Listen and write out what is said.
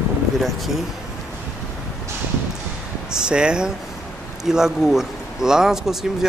Vamos vir aqui. Serra e lagoa. Lá nós conseguimos ver.